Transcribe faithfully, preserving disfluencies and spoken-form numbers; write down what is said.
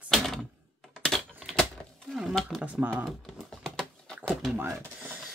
Ja, wir machen das mal. Gucken mal.